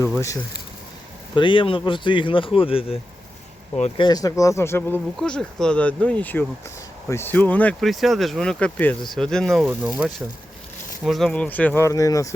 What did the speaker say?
Бачили? Приємно просто їх знаходити. От, звісно, класно ще було б у кошик складати, ну нічого. Ось все, воно як присядеш, воно капець, ось, один на одного, бачили? Можна було б ще гарний на.